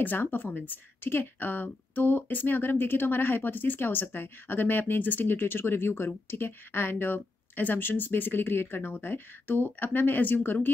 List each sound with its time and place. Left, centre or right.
0.3 s a woman's voice: left